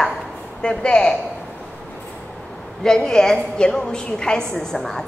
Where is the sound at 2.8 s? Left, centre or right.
Centre.